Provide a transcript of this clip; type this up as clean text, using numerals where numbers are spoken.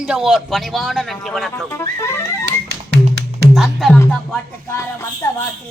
ஓர் பணிவான நன்றி வணக்கம். தந்த ரத்தம் பாட்டுக்கார வந்த வாசி.